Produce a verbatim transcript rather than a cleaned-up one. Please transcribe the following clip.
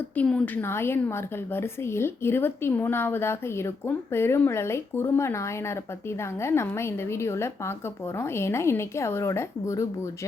இருபத்தி மூன்று நாயன்மார்கள் வரிசையில் இருபத்தி மூணாவதாக இருக்கும் பெருமிழலை குறும்ப நாயனாரை பற்றி தாங்க நம்ம இந்த வீடியோவில் பார்க்க போகிறோம். ஏன்னா இன்றைக்கி அவரோட குரு பூஜை.